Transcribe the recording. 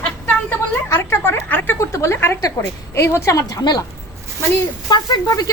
একটা আনতে বললে আরেকটা করে, আরেকটা করতে বললে আরেকটা করে, এই হচ্ছে আমার ঝামেলা। মানে পারফেক্টভাবে।